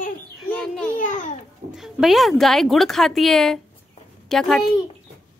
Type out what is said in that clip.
भैया गाय गुड़ खाती है, क्या खाती?